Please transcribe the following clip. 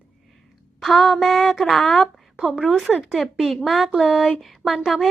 พ่อแม่ครับ ผมรู้สึกเจ็บปีกมากเลย มันทำให้